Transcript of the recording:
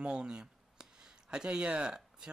Молнии. Хотя я все.